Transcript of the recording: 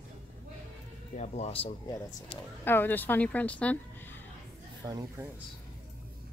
Yeah, Blossom. Yeah, that's the color. Oh, there's Funny Prints then? Funny Prints.